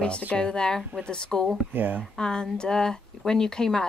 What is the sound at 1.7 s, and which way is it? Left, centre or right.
Speech, right.